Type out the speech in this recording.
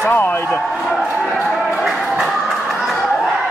Side.